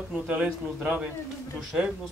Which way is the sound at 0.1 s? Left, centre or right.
Right.